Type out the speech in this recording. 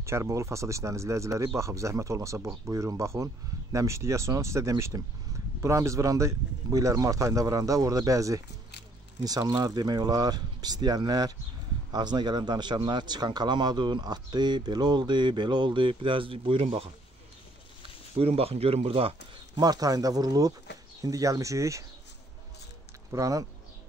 Kərimoğlu fasad işlərinin izləyiciləri, baxıb zəhmət olmasa buyurun baxın. Nəmişliyə son sizə demişdim. Buranı biz vuranda, bu illər mart ayında vuranda orada bəzi insanlar demək olar, pis deyənlər, ağzına gələn danışanlar çıxan kalamadın, atdı, belə oldu, belə oldu. Biraz buyurun baxın. Buyurun baxın, görün burada mart ayında vurulub. İndi gəlmişik. Buranın.